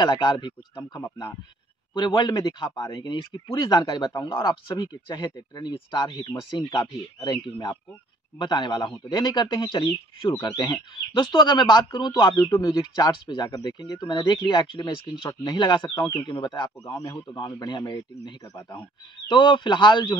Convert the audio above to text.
कलाकार भी कुछ दमखम अपना पूरे वर्ल्ड में दिखा पा रहे हैं कि नहीं, इसकी पूरी जानकारी बताऊंगा और आप सभी के चहेते trending star hit machine का भी रैंकिंग में आपको बताने वाला हूं। तो देर नहीं करते हैं, चलिए शुरू करते हैं। दोस्तों अगर मैं बात करूं तो आप YouTube music charts पे जाकर देखेंगे तो मैंने देख लिया, एक्चुअली मैं स्क्रीनशॉट नहीं लगा सकता हूं क्योंकि मैं बताया आपको गांव में हूं तो गांव में बढ़िया मैं एडिटिंग नहीं कर पाता हूं। तो फिलहाल जो